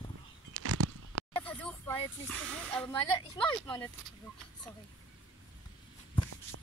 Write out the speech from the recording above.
Der Versuch war jetzt nicht so gut, aber ich mache jetzt mal eine Versuch. Sorry.